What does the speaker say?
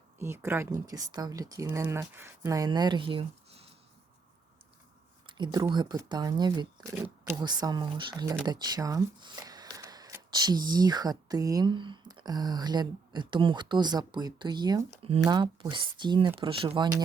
І крадніки ставлять і не на енергію. І друге питання від того самого ж глядача. Чи їхати тому, хто запитує, на постійне проживання?